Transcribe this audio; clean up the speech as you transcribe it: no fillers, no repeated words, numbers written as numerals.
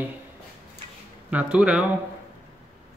Natural.